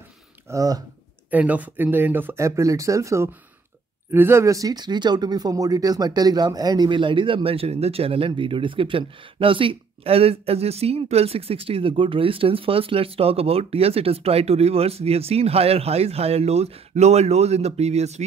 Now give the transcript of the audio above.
in the end of April itself. So reserve your seats, reach out to me for more details. My Telegram and email IDs are mentioned in the channel and video description. Now see, as you've seen, 12,660 is a good resistance. First, let's talk about, yes, it has tried to reverse. We have seen higher highs, higher lows, lower lows in the previous week.